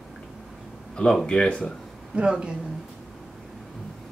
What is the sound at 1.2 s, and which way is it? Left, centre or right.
Speech, centre.